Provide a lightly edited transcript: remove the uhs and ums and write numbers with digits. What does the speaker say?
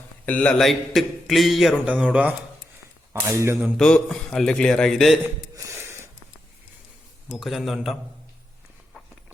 ಎಲ್ಲ light clear ಉಂಟ ನೋಡುವ. ಇಲ್ಲೊಂದುಂಟು, ಅಲ್ಲಿ ಕ್ಲಿಯರ್ ಆಗಿದೆ. ಮುಖ ಚಂದ ಉಂಟಾ?